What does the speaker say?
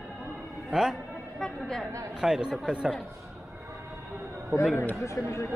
ها؟ خیر، صدقه سر. خب می‌گیرم.